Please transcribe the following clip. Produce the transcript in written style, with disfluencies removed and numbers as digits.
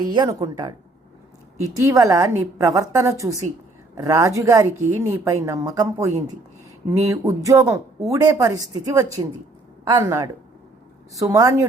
అనుకుంటాడు. ఇటీవల నీ ప్రవర్తన చూసి రాజుగారికి నీపై నమ్మకం పోయింది. నీ ఉద్యోగం ఊడే పరిస్థితి వచ్చింది అన్నాడు. సుమాన్యుడు.